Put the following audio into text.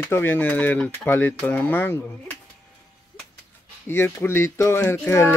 Esto viene del palito de mango. Y el culito es el que